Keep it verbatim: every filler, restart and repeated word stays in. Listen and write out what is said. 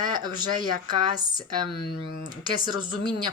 Вже якась, ем, якесь розуміння.